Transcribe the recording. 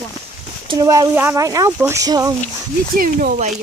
Don't know where we are right now, but You do know where you